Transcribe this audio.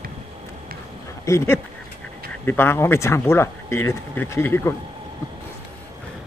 Init. Di pa nga kumit ang bula. Init ang kilikili ko.